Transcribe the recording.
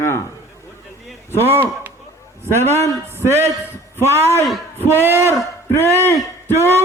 So 7, 6, 5, 4, 3, 2.